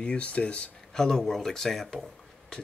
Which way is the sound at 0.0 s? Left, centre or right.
Left.